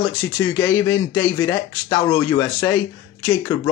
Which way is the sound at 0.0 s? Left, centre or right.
Centre.